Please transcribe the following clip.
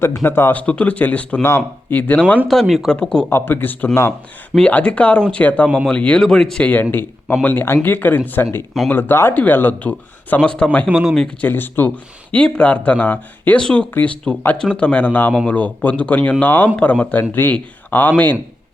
కృతజ్ఞతాస్తుతులు చెల్లిస్తున్నాం. ఈ దినమంతా మీ కృపకు అప్పగిస్తున్నాం. మీ అధికారం చేత మమ్మల్ని ఏలుబడి చేయండి, మమ్మల్ని అంగీకరించండి, మమ్మల్ని దాటి వెళ్ళొద్దు. సమస్త మహిమను మీకు చెల్లిస్తూ ఈ ప్రార్థన యేసు క్రీస్తు అత్యున్నతమైన నామములో పొందుకొని ఉన్నాం పరమ తండ్రి, ఆమేన్.